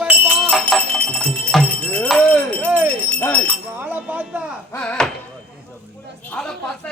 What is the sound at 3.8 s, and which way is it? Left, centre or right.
Speech, right.